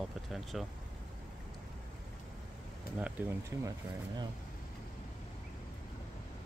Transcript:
Potential. They're not doing too much right now.